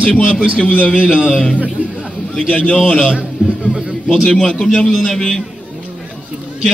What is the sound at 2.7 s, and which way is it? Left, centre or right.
Speech, centre.